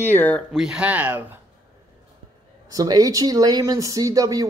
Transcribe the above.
Here we have some H.E. Lehman CW.